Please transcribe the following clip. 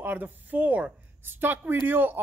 Are the four stock video.